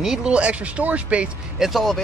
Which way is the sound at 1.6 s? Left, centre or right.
Centre.